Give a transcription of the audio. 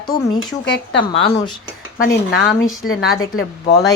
এত মিশুক একটা মানুষ, মানে না মিশলে না দেখলে বলাই।